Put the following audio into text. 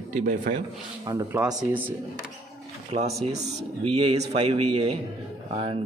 50 by 5, and class is VA is 5 VA and.